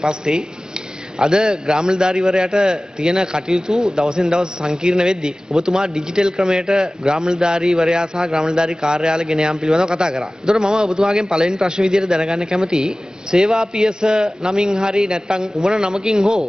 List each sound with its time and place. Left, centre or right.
0.0 s a man's voice: centre